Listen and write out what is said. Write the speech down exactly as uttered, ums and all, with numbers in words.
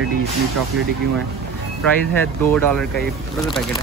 इतनी चॉकलेटी क्यों है? प्राइस है दो डॉलर का ये छोटा सा पैकेट है।